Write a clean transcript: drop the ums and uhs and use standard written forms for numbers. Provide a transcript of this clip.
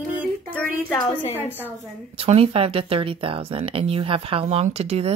We need 30,000. 25,000. 25 to 30,000. And you have how long to do this?